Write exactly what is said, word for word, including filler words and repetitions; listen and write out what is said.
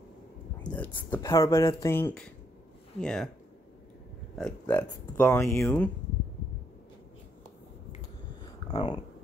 That's the power button, I think. Yeah. That, that's the volume. I don't.